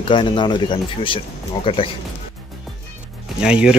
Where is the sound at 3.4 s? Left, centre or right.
Centre.